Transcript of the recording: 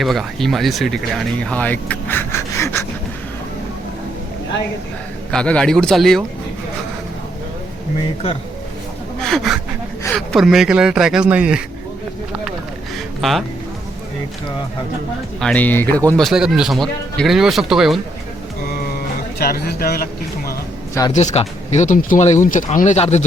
हे बघा, ही माझी सीट इकडे आणि हा एक काका. गाडी कुठे चालली हो? मेहकर. पण मेहकरला ट्रॅकच नाही आहे हा. एक. आणि इकडे कोण बसलाय का तुमच्या समोर? इकडे मी बसू शकतो का येऊन? चार्जेस द्यावे लागतील तुम्हाला. चार्जेस का? इथं तुम्हाला येऊन चांगले चार्जेस.